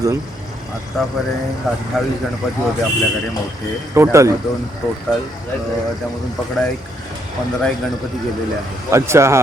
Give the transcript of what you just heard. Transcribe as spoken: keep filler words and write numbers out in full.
अजून? आतापर्यंत अठ्ठावीस गणपती होते आपल्याकडे मोठे. Total? त्यामधून टोटल, त्यामधून पकडा एक पंधरा एक गणपती गेलेले आहेत. अच्छा, हां.